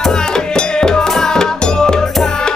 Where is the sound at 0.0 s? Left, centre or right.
Centre.